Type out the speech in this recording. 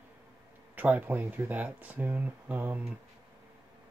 Try playing through that soon.